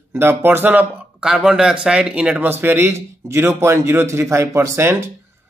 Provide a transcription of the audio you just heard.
The portion of carbon dioxide in atmosphere is 0.035%.